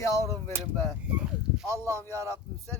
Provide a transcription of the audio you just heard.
Yavrum benim be. Allah'ım ya Rabbim sen.